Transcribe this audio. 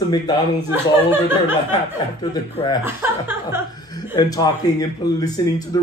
The McDonald's is all over their lap after the crash. And talking and listening to the